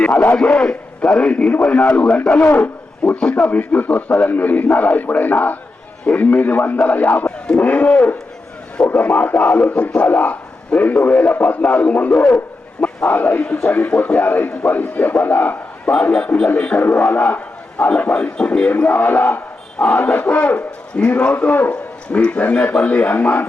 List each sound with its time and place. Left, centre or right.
0.3 s a man's voice: centre; by 7.3 s left
7.3 s a man's voice: centre; by 15.5 s left
15.9 s a man's voice: centre
16.8 s a man's voice: left
20.6 s a man's voice: centre
21.3 s a man's voice: left
21.7 s a man's voice: centre